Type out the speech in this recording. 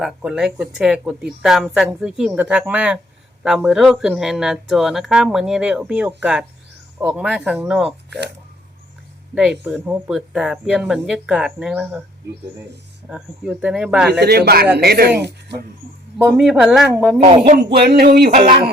ฝากกดไลค์กดแชร์กดติดตามสั่งซื้อครีมกระทักมาตามเบอร์โทรขึ้นให้หน้าจอนะคะมื้อนี้ได้มีโอกาสออกมาข้างนอกก็ได้เปิดหูเปิดตาเปลี่ยนบรรยากาศนะคะ อยู่แต่ใน อ่ะอยู่แต่ในบ้าน อยู่แต่ในบ้าน แล้วก็เบื่อ เนี่ยเด้อ ก็เซ็ง มัน บ่มีพลังบ่มี ออกคนป่วยมันเลยมีพลัง